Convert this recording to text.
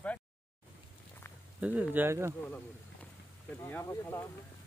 जाएगा। चलिए यहाँ पर खड़ा।